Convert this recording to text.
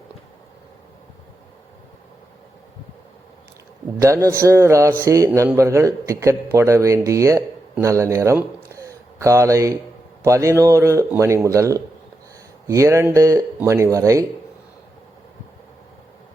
தனுசு ராசி நண்பர்கள் டிக்கெட் போட வேண்டிய நல்ல நேரம் காலை 11 மணி முதல் 2 மணி வரை.